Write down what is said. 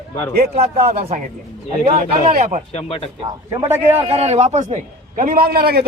1,10,000 सांगितले आणि व्यवहार करणार आहे आपण. 100%. 100% व्यवहार करणार आहे, वापस नाही. कमी मागणारा घेतो.